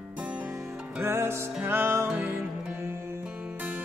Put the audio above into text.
Rest now in me.